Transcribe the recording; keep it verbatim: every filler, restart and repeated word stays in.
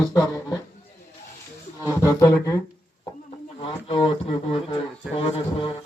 నమస్కారం అండి. మన పెద్దలకి, వాటిలో వచ్చినటువంటి సోదరి సోదరు.